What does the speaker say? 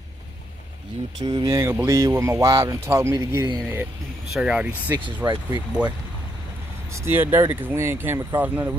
YouTube, you ain't gonna believe what my wife done taught me to get in at. Show y'all these sixes right quick, boy. Still dirty because we ain't came across nothing.